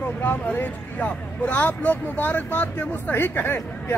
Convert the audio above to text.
Programme arrange किया और आप लोग मुबारकबाद के मुस्तहिक हैं कि।